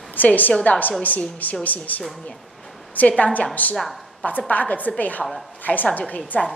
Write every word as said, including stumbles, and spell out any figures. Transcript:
所以修道修心，修心修念。所以当讲师啊，把这八个字背好了，台上就可以站。